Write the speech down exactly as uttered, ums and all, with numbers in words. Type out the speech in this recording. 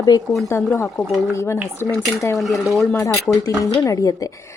ಬೇಕು ಅಂತಂದರೂ ಹಾಕ್ಕೋಬೋದು. ಈವನ್ ಹಸಿರು ಮೆಣಸಿನ್ಕಾಯಿ ಒಂದು ಎರಡು ಹೋಳು ಮಾಡಿ ಹಾಕ್ಕೊಳ್ತೀನಿ ಅಂದರೂ ನಡೆಯುತ್ತೆ.